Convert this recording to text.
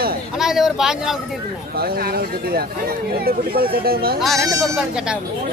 அண்ணா இது ஒரு 15 நாள் குட்டி இருக்குண்ணா. 15 நாள் குட்டி தான். ரெண்டு குட்டி பால் செட் ஆகுமா? ரெண்டு குட்டி பால் செட் ஆகும்.